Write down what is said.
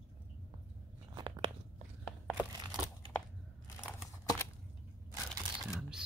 Subs.